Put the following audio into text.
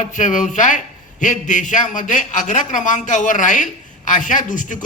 मत्स्य व्यवसाय हे देशामध्ये अग्रक्रमांकावर राहील अशा दृष्टिकोन.